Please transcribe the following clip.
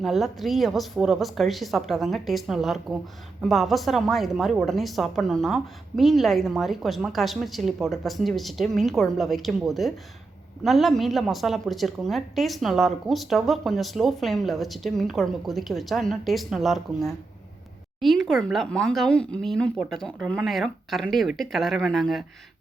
நல்லா 3 hours 4 hours கழித்து சாப்பிட்டாதாங்க taste நல்லாயிருக்கும். நம்ம அவசரமாக இது மாதிரி உடனே சாப்பிட்ணுன்னா மீனில் இது மாதிரி கொஞ்சமாக காஷ்மீர் சில்லி பவுடர் பிசைஞ்சு வச்சுட்டு மீன் குழம்புல வைக்கும்போது நல்லா மீனில் மசாலா பிடிச்சிருக்குங்க, டேஸ்ட் நல்லாயிருக்கும். ஸ்டவ்வை கொஞ்சம் ஸ்லோ ஃப்ளேமில் வச்சுட்டு மீன் குழம்பு கொதிக்க வச்சா இன்னும் டேஸ்ட் நல்லாயிருக்குங்க. மீன் குழம்புல மாங்காவும் மீனும் போட்டதும் ரொம்ப நேரம் கரண்டியை விட்டு கிளற வேணாங்க.